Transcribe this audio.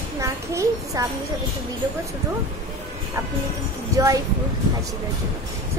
না খেয়েই আপনার সাথে একটু ভিডিও করে ছোটো, আপনি একটু জয়ফুল হাসি দেওয়ার জন্য।